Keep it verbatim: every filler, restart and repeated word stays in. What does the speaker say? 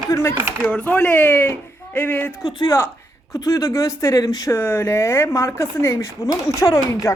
Süpürmek istiyoruz. Oley! Evet, kutuya kutuyu da gösterelim şöyle. Markası neymiş bunun? Uçar Oyuncak.